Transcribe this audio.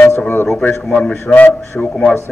Constable Rupesh Kumar Mishra, Shiv Kumar Singh.